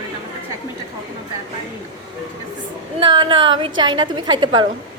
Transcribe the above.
আমার কাছে 1 মিনিটে খাওয়া কোনো ব্যাপারই না, ঠিক আছে? না না, আমি চাই না, তুমি খাইতে পারো।